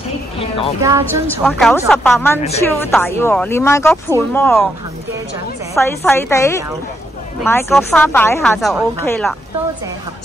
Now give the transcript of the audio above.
哇，98蚊超抵喎，連埋個盤喎，細細地買個花擺下就 OK 啦。多謝合。